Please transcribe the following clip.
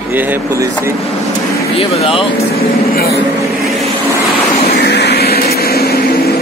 ये है पुलिस। ये बताओ।